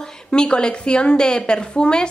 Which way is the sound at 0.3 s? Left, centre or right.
Left.